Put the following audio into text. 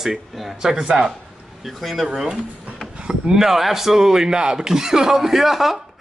Yeah. Check this out. You clean the room? No, absolutely not. But can you help me out?